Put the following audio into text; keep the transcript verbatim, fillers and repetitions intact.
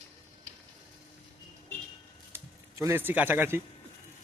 চলে এসেছি কাছাকাছি।